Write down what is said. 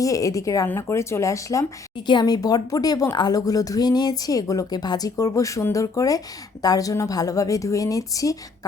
এদিকে রান্না করে চলে আসলাম। এদিকে আমি বটবটি এবং আলুগুলো ধুয়ে নিয়েছি, এগুলোকে ভাজি করব সুন্দর করে, তার জন্য ভালোভাবে ধুয়ে নিচ্ছি।